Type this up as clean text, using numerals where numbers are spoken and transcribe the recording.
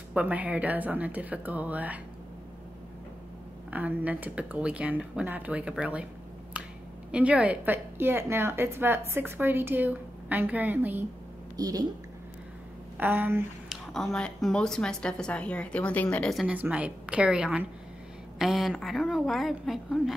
What my hair does on a typical weekend when I have to wake up early. Enjoy it. But yeah, now it's about 6:42. I'm currently eating. Most of my stuff is out here. The only thing that isn't is my carry-on. And I don't know why my phone